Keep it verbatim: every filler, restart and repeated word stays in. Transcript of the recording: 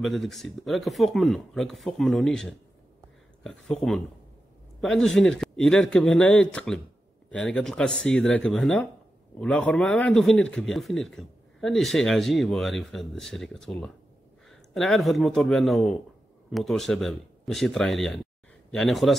بعد هذاك السيد راكب فوق منه، راكب فوق منه نيشان، راكب فوق منه، ما عندوش فين يركب. الا ركب هنايا يتقلب، يعني كتلقى السيد راكب هنا والآخر ما عنده فين يركب، يعني فين يركب. يعني شيء عجيب وغريب في هذه الشركات والله. أنا عارف هذا الموتور بانه موتور شبابي ماشي trail يعني يعني خلاص.